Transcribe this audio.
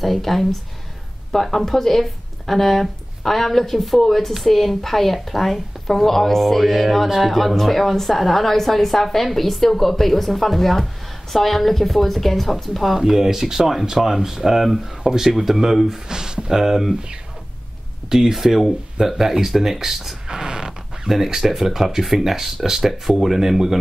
Games. But I'm positive, and I am looking forward to seeing Payet play. From what I was seeing on Twitter on Saturday. I know it's only Southend, but you still got to beat what's in front of you. So I am looking forward to getting to Upton Park. Yeah, it's exciting times. Obviously, with the move, do you feel that that is the next step for the club? Do you think that's a step forward, and then we're going